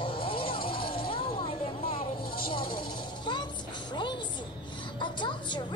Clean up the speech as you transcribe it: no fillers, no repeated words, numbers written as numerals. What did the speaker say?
They don't even know why they're mad at each other. That's crazy. Adults are